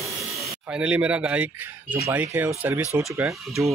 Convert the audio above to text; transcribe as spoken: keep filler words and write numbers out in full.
Finally मेरा bike जो bike है वो सर्विस हो चुका है। जो।